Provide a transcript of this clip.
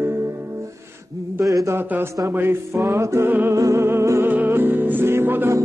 De data asta, măi fată, zi.